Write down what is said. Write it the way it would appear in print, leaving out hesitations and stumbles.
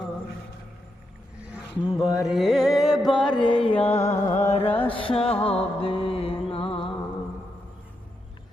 বারে বারে আর আশা হবে না।